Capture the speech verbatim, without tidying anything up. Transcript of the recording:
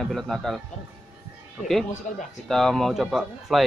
Pilot Nakal. Oke, kita mau coba fly.